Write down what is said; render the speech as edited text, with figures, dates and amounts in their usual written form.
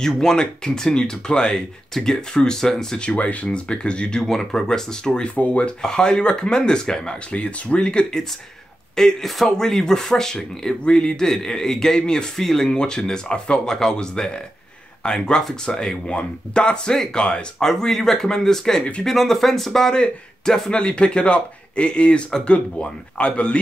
You want to continue to play to get through certain situations because you do want to progress the story forward. I highly recommend this game, actually. It's really good. It felt really refreshing. It really did. It gave me a feeling watching this. I felt like I was there. And graphics are A1. That's it, guys. I really recommend this game. If you've been on the fence about it, definitely pick it up. It is a good one. I believe.